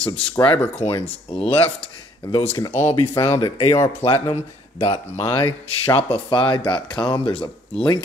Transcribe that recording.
Subscriber coins left, and those can all be found at arplatinum.myshopify.com. There's a link